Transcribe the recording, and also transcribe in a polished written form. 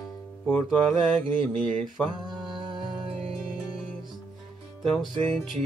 Porto Alegre me faz tão sentir.